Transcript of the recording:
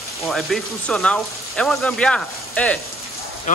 Ó, é bem funcional. É uma gambiarra? É. É.